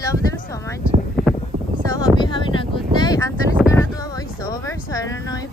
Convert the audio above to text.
Love them so much. So hope you're having a good day. Anthony's gonna do a voiceover, so I don't know if